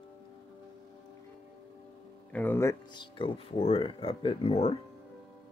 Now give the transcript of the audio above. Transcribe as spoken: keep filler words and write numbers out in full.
Uh, let's go for a bit more.